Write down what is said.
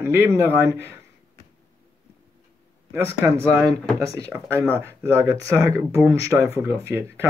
Leben da rein. Das kann sein, dass ich auf einmal sage, zack, bumm, Stein fotografiert.